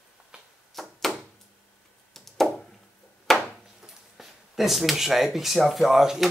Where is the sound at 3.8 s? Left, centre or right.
Centre.